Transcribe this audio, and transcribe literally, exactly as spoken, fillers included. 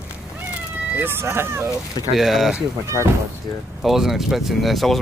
It is sad though. Like, I, I want to Yeah. see if my tripod's here. I wasn't expecting this. I wasn't.